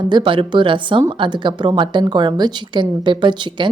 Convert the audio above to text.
வந்து பருப்பு ரசம், அதுக்கப்புறம் மட்டன் குழம்பு, chicken pepper chicken.